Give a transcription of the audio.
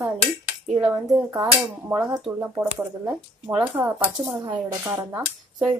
தக்காளி இதில் வந்து காரம் மிளகாத்தூள்லாம் போட போகிறதில்ல, பச்சை மிளகாயோட காரம் தான். ஸோ.